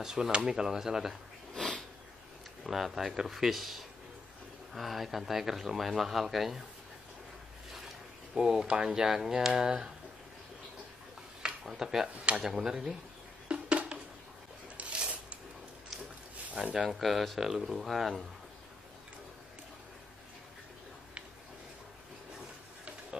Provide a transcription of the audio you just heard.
Tsunami kalau nggak salah dah. Nah, tiger fish. Ah, ikan tiger lumayan mahal kayaknya. Oh, panjangnya mantap ya, panjang bener ini. Panjang keseluruhan.